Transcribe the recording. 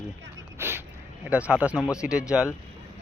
এটা 27 নম্বর সিটের জাল।